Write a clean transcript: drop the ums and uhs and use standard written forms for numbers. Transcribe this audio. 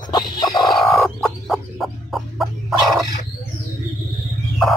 (no speech)